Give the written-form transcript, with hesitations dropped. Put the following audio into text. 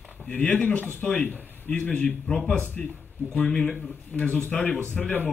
Jer jedino što stoji između propasti u koju mi nezaustavljivo srljamo.